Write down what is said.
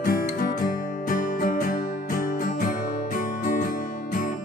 (no speech)